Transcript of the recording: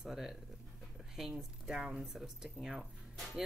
So that it hangs down instead of sticking out. The